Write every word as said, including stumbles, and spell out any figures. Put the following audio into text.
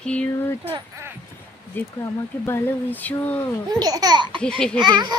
Cute. দেখো, আমাকে ভালোবেসো।